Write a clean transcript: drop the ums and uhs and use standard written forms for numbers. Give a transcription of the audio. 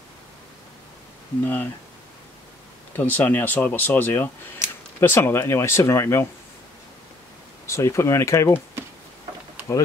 No. Doesn't say on the outside what size they are. But something like that anyway, 7 or 8 mil. So you put them around the cable. Well,